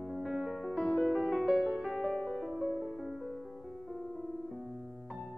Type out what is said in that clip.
(no speech)